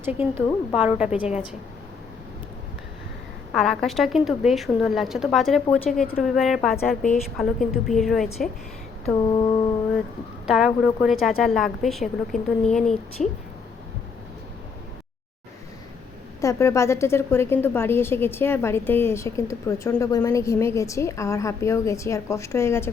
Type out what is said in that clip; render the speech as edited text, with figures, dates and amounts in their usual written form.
কিন্তু 12টা বেজে গেছে। আর আকাশটা কিন্তু বেশ সুন্দর লাগছে। তো বাজারে পৌঁছে গেছি, রবিবারের বাজার বেশ ভালো কিন্তু ভিড় রয়েছে। তো তাড়াহুড়ো করে যা যা লাগবে সেগুলো কিন্তু নিয়ে নিচ্ছি। তারপরে বাজার টাজার করে কিন্তু বাড়ি এসে গেছি। আর বাড়িতে এসে কিন্তু প্রচণ্ড পরিমাণে ঘেমে গেছি আর হাঁপিয়েও গেছি আর কষ্ট হয়ে গেছে।